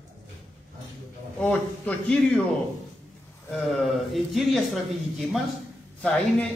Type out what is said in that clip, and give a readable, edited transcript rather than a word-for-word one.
Η κύρια στρατηγική μας θα είναι.